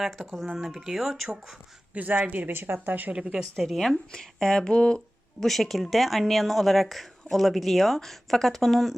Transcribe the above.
Da kullanılabiliyor. Çok güzel bir beşik. Hatta şöyle bir göstereyim. Bu şekilde anne yanı olarak olabiliyor. Fakat bunun